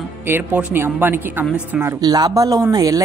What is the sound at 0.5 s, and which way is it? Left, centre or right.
Speech, right.